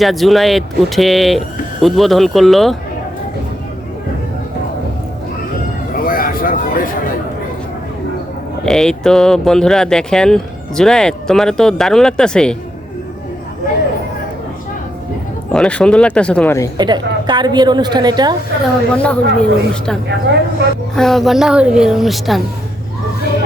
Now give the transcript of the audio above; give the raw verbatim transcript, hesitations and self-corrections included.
যা জুনায়েদ উঠে উদ্বোধন করলো। সবাই আসার পরে সাজাই। এই তো বন্ধুরা দেখেন, জুনায়েদ তোমার তো দারুণ লাগতেছে, অনেক সুন্দর লাগতেছে তোমারে। এটা কার বিয়ের অনুষ্ঠান? এটা আমার বন্যাহুর বিয়ের অনুষ্ঠান। আমার বন্যাহুর বিয়ের অনুষ্ঠান।